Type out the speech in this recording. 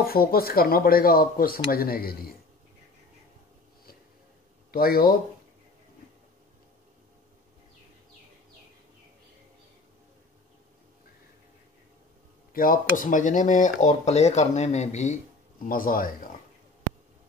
Focus करना पड़ेगा आपको समझने के लिए। तो I hope कि आपको समझने में और प्ले करने में भी मज़ा आएगा।